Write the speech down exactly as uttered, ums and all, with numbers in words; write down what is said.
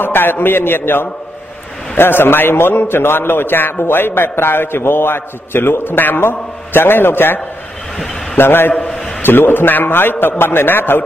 កើតមានញាតិញោម។ សម័យមុនជំនាន់លោកអាចារ្យប៊ូអីបែបប្រើចវរចលក់ថ្នាំមកចឹងឯងលោកចា ហ្នឹងហើយ ចលក់ថ្នាំហើយទៅបិណ្ឌឯណាត្រូវ។